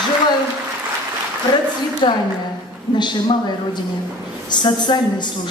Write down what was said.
Желаю процветания нашей малой родине, социальной службе.